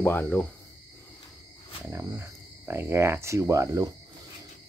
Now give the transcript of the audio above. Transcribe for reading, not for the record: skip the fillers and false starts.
Bền luôn. Tay nắm, tay ga siêu bền luôn.